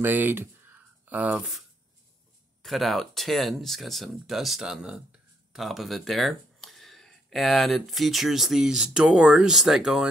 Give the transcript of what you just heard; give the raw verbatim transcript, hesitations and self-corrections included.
Made of cutout tin. It's got some dust on the top of it there. And it features these doors that go